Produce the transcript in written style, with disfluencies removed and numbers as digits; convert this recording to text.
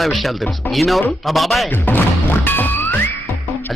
విషయాలు తెలుసు. ఈయనెవరు? మా బాబాయ్.